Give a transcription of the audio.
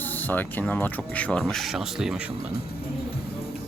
Sakin ama çok iş varmış. Şanslıymışım ben.